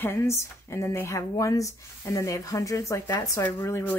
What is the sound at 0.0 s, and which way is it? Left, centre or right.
Speech, left.